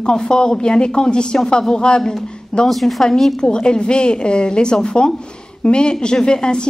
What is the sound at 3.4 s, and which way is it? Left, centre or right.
Speech, left.